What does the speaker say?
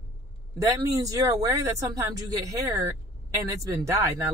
That means you're aware that sometimes you get hair and it's been dyed. Now,